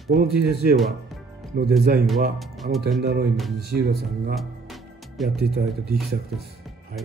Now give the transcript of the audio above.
この T シャツのデザインは、あのテンダーロインの西浦さんがやっていただいた力作です。はい。